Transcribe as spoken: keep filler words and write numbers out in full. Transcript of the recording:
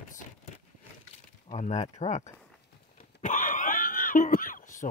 On that truck. So.